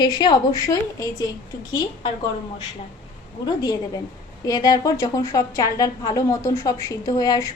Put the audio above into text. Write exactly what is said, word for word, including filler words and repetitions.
শেষে অবশ্যই এই যে একটু ঘি আর গরম মশলা গুঁড়ো দিয়ে দেবেন। দিয়ে দেওয়ার পর যখন সব চাল ডাল ভালো মতন সব সিদ্ধ হয়ে আসবে।